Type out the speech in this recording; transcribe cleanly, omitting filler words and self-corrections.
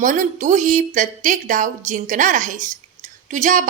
म्हणून तूही प्रत्येक डाव जिंकणार आहेस. तुझ्या.